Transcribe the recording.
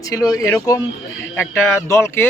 ছিল এরকম একটা দলকে।